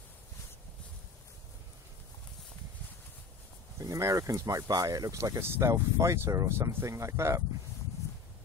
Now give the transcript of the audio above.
I think the Americans might buy it. It looks like a stealth fighter or something like that.